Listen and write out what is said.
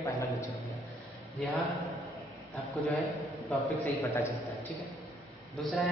पहला लक्षण हो गया। यहाँ आपको जो है टॉपिक से ही पता चलता है, ठीक है। दूसरा है।